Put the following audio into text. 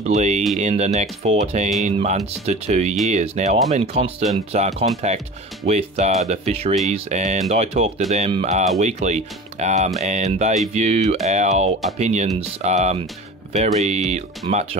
In the next 14 months to 2 years. Now, I'm in constant contact with the fisheries, and I talk to them weekly, and they view our opinions very much.